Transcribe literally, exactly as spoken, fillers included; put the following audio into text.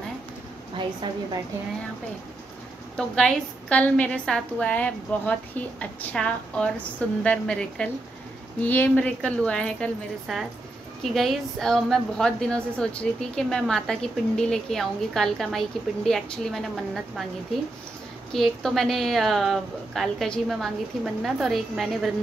है। भाई साहब ये बैठे हैं यहाँ पे। तो गाइस कल मेरे साथ हुआ है बहुत ही अच्छा और सुंदर मिरेकल। ये मिरेकल हुआ है कल मेरे साथ कि गाइस मैं बहुत दिनों से सोच रही थी कि मैं माता की पिंडी लेके आऊँगी, कालका माई की पिंडी। एक्चुअली मैंने मन्नत मांगी थी कि एक तो मैंने कालका जी में मांगी थी मन्नत और एक मैंने।